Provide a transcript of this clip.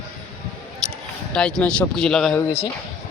Tight match সব কিছু লাগা হয়ে গেছে।